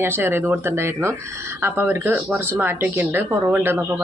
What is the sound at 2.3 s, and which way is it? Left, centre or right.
Speech, right.